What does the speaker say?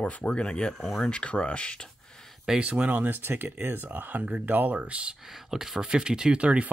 Or if we're going to get orange crushed. Base win on this ticket is $100. Looking for 52, 35.